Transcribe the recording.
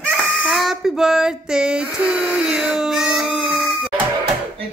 Happy birthday to you.